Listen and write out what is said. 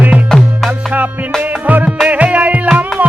কাল সাপিনী ধরতে আইলাম।